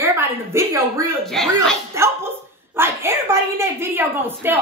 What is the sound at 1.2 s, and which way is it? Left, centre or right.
Speech, centre.